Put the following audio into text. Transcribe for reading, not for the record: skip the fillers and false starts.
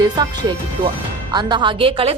ಸಾಕ್ಷಿಯಾಗಿತ್ತು. ಅಂದ ಹಾಗೆ ಕಳೆದ